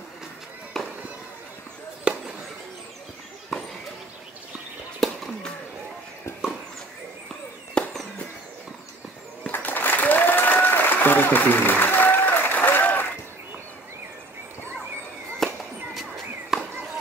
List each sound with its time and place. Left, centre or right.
0.7 s fireworks: centre
2.1 s chop: centre
5.0 s chop: centre
7.8 s fireworks: centre
9.5 s applause: left
15.3 s fireworks: centre